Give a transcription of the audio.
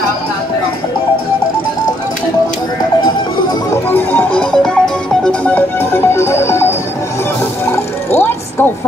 Let's go.